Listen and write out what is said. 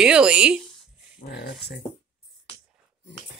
Really? All right, let's see.